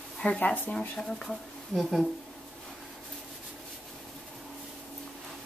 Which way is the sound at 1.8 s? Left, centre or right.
Centre.